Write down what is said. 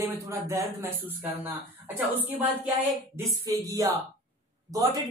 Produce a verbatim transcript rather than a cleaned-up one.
में थोड़ा दर्द महसूस करना। अच्छा, उसके बाद क्या है, dysphagia. Got it?